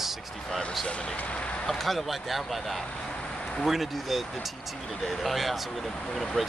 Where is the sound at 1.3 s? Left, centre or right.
Left.